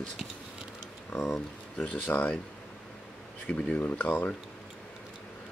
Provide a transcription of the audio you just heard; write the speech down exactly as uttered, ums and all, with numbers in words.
Um, there's the side, Scooby-Doo in the collar.